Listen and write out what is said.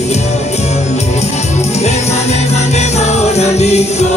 Nema, nema, nema ona niko.